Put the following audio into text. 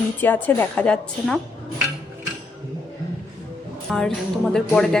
নিচে আছে, দেখা যাচ্ছে না। আর তোমাদের পরে।